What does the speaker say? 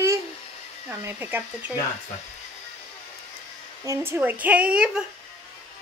I'm going to pick up the tree. Nah, it's fine. Into a cave.